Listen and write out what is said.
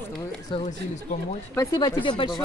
Вы согласились помочь. Спасибо тебе большое.